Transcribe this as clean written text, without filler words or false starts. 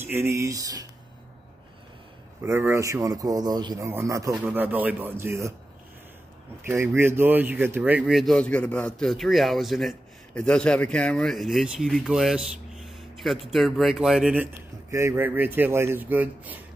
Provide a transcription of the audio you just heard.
Innies, whatever else you want to call those. You know, I'm not talking about belly buttons either. Okay, rear doors, you got the right rear doors, you got about 3 hours in it. It does have a camera. It is heated glass. It's got the third brake light in it. Okay, right rear tail light is good.